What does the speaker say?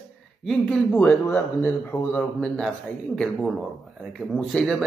ينقلبوا هذو، ضرب نربحوا ضرب من الناس ينقلبوا normal. لكن مسيلمة.